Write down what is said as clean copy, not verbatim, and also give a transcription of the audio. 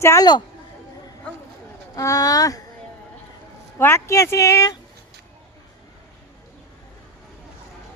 ચાલો, વાક્ય છે.